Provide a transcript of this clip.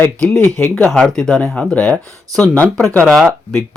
ಗಿಲ್ಲಿ ಹೆಂಗ ಹಾಡ್ತಿದ್ದಾನೆ ಅಂದ್ರೆ, ಸೊ ನನ್ನ ಪ್ರಕಾರ ಬಿಗ್.